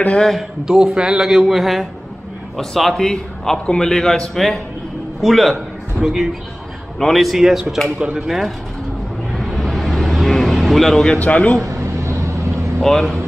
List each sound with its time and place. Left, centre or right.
0.4 s a man's voice: centre
9.3 s vehicle: centre
11.1 s a man's voice: left
11.6 s vehicle: right
12.8 s a man's voice: centre